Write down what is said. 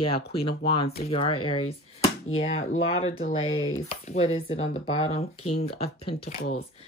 Yeah, Queen of Wands. There you are, Aries. Yeah, a lot of delays. What is it on the bottom? King of Pentacles.